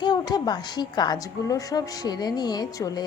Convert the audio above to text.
উঠে বাসি কাজগুলো সব সেরে নিয়ে চলে।